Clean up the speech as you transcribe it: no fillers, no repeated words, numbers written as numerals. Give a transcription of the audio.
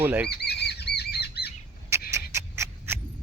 Light.